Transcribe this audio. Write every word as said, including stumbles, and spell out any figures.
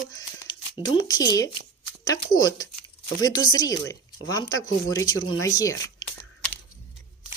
Думки. Так от, ви дозріли, вам так говорить руна Єр.